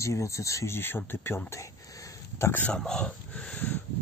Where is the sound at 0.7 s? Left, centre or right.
Left.